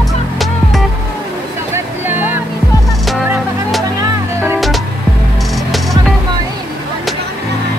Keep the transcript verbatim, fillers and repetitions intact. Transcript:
Sagad lang. Wala pa kami pangaon. Hindi pa kami kumain.